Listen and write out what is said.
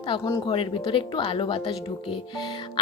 তখন ঘরের ভিতরে একটু আলো বাতাস ঢোকে।